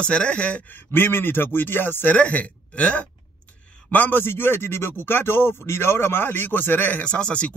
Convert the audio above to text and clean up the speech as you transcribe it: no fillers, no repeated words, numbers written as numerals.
Sherehe, mimi nitakuitia sherehe, eh? Mambo sijui eti nimekukata off, ninaona mahali iko sherehe sasa siku.